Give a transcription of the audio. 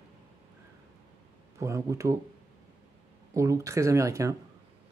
Pour un couteau au look très américain.